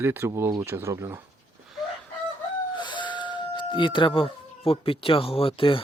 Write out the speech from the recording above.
Літрів було лучше зроблено. І треба попідтягувати.